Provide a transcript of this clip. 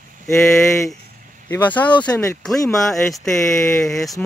Y basados en el clima, es